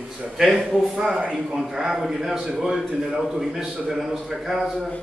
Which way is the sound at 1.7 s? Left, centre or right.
Centre.